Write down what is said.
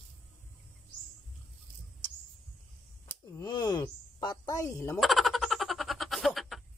Patay, lamok.